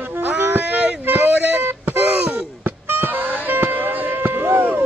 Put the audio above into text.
I noted who?